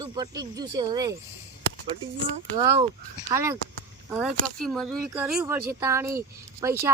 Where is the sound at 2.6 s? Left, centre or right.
Centre.